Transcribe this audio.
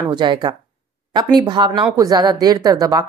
हो जाएगा। अपनी भावनाओं को ज्यादा देर तक दबा।